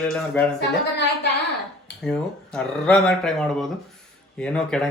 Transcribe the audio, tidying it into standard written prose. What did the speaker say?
ಇಲ್ಲ ಅಂದ್ರೆ ಬೇಡ ಅಂತಿಲ್ಲ. ಸಮಾಧಾನ ಆಯ್ತಾ? ನೀವು ಆರಾಮಾಗಿ ಟ್ರೈ ಮಾಡ್ಬೋದು, ಏನೋ ಕೆಡ.